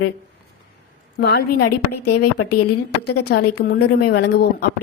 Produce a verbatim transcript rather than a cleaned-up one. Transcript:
வாழ்வின் அடிப்படை தேவை பட்டியலில் புத்தகச்சாலைக்கு முன்னுரிமை வழங்குவோம். அப்படி.